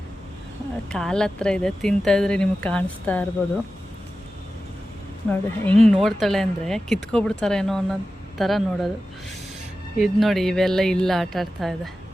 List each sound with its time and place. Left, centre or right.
0.9 s speech: centre
5.3 s speech: centre
10.0 s speech: centre